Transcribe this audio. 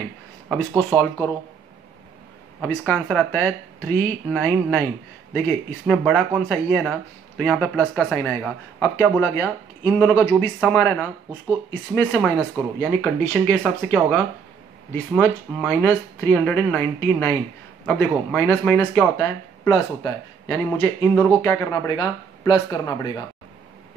अब इसको सॉल्व करो, अब इसका आंसर आता है 399। देखिए इसमें बड़ा कौन सा ये है ना, तो यहाँ पे प्लस का साइन आएगा। अब क्या बोला गया, इन दोनों का जो भी सम आ रहा है ना उसको इसमें से माइनस करो, यानी कंडीशन के हिसाब से क्या होगा, this much minus 399। अब देखो माइनस माइनस क्या होता है, प्लस होता है, यानी मुझे इन दोनों को क्या करना पड़ेगा, प्लस करना पड़ेगा।